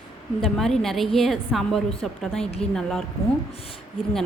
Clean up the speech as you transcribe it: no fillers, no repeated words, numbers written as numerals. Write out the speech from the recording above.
இந்த மாதிரி நிறைய சாம்பார் ஊற்றி சாப்பிட்டா தான் இட்லி நல்லாயிருக்கும். இருங்க.